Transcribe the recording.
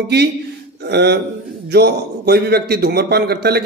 क्योंकि जो कोई भी व्यक्ति धूम्रपान करता है लेकिन।